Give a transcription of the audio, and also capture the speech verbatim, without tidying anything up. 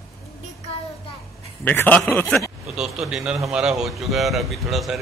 बेकार होता है। बेकार होता है। तो दोस्तों डिनर हमारा हो चुका है और अभी थोड़ा सा।